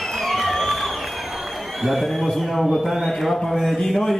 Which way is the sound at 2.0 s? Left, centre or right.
Centre.